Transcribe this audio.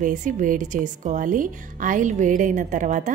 వేసి వేడి చేసుకోవాలి. ఆయిల్ వేడైన తర్వాత